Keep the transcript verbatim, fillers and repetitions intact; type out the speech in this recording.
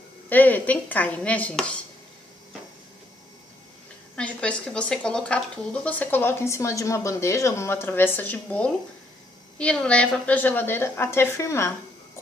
Ei, tem que cair, né, gente? Mas depois que você colocar tudo, você coloca em cima de uma bandeja, numa travessa de bolo e leva pra geladeira até firmar.